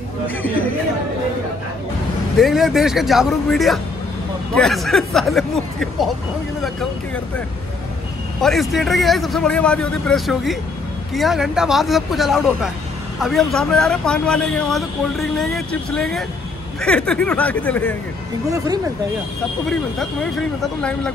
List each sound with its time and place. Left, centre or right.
2.3 s speech: centre
8.4 s speech: centre